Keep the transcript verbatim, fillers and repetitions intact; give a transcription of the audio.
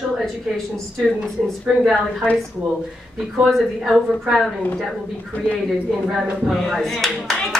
Education students in Spring Valley High School because of the overcrowding that will be created in Ramapo High School.